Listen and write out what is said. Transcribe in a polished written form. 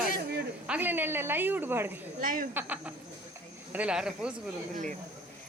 ಆಗ್ಲೇನೆಲ್ಲ live ಬಾಡ್ಗ. Live. ಅದೆಲ್ಲ ಅರ ಪೂಸುಗುರು.